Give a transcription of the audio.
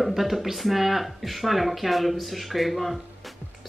Bet ta prasme, išvalė makiažą visiškai, va.